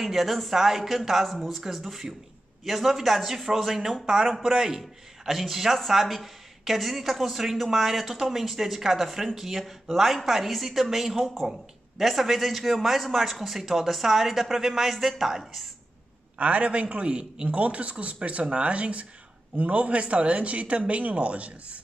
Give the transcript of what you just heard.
Aprender a dançar e cantar as músicas do filme. E as novidades de Frozen não param por aí. A gente já sabe que a Disney está construindo uma área totalmente dedicada à franquia lá em Paris e também em Hong Kong. Dessa vez a gente ganhou mais uma arte conceitual dessa área e dá pra ver mais detalhes. A área vai incluir encontros com os personagens, um novo restaurante e também lojas.